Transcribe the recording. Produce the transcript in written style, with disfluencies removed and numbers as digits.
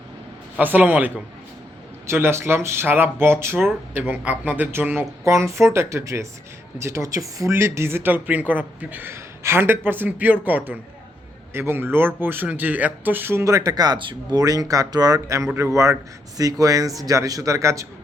আসসালামু আলাইকুম, চলে আসলাম সারা বছর এবং আপনাদের জন্য কমফোর্ট একটা ড্রেস, যেটা হচ্ছে fully digital print করা, 100% পিওর কটন এবং লোয়ার পোর্শনে যে এত সুন্দর একটা কাজ, boring cutwork, embroidery work, sequence, জারি সুতার কাজ।